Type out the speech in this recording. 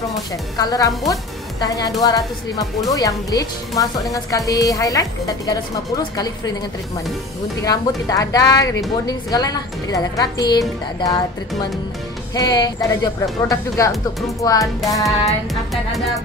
Promotion. Color rambut kita hanya 250 yang bleach, masuk dengan sekali highlight kita 350, sekali free dengan treatment. Gunting rambut kita ada, rebonding segala lah. Kita ada keratin, kita ada treatment hair, kita ada juga produk-produk juga untuk perempuan dan akan ada.